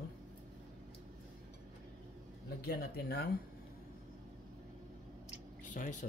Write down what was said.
Lagyan natin ng soy sauce.